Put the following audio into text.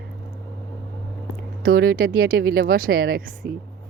তোর ওইটা দিয়ে টেবিলে বসায় রাখছি।